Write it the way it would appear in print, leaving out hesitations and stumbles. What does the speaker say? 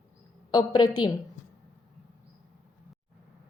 अप्रतिम.